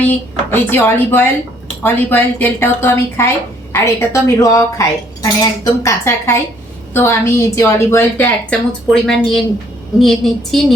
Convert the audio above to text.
এই যে olive oil তেলটাও তো আমি খাই, আর এটা তো আমি র খাই, মানে একদম কাঁচা খাই। তো আমি এই যে অলিভ অয়েলটা 1 চামচ পরিমাণ নিয়ে নিচ্ছি।